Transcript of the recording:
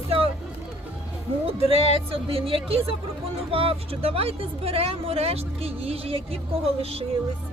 Мудрець один, який запропонував, що давайте зберемо рештки їжі, які в кого лишились.